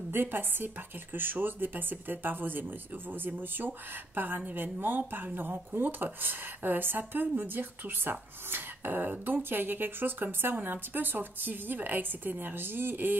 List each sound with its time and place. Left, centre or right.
0.1 s speech: right